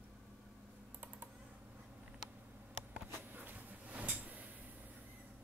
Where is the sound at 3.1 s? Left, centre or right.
Right.